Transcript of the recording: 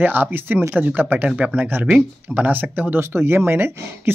आप इससे मिलता जुलता पैटर्न पे अपना घर भी बना सकते हो। दोस्तों ये मैंने किस